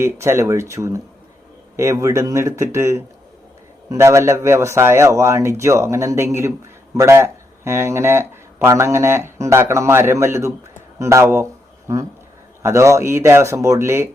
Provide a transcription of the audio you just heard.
ചെലവഴിച്ചു എന്ന്. എവിടുന്ന് എടുത്തിട്ട്? എന്താ വല്ല വ്യവസായമോ വാണിജ്യമോ അങ്ങനെ എന്തെങ്കിലും ഇവിടെ ഇങ്ങനെ പണം ഇങ്ങനെ ഉണ്ടാക്കണ മരം വല്ലതും ഉണ്ടാവോ? അതോ ഈ ദേവസ്വം ബോർഡിൽ